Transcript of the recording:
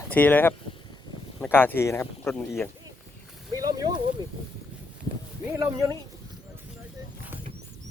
ทีเลยครับ ไม่กล้าทีนะครับ รถมันเอียง มีลมอยู่ผมนี่ มีลมอยู่นี่